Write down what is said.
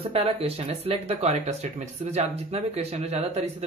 सबसे पहला क्वेश्चन है select the correct statement. इसमें जितना भी क्वेश्चन है ज्यादातर इसी तरह।